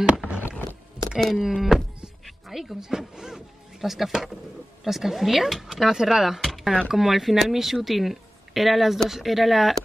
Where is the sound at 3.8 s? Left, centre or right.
Centre.